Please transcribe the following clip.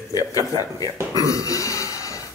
Yep, got that. Yep.